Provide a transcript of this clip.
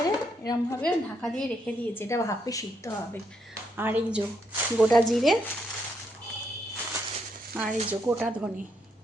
এরমভাবে ঢাকা দিয়ে রেখে দিয়েছি, এটা ভাপে সিদ্ধ হবে। আর এই যে গোটা জিরে আর এই যে গোটা ধনে।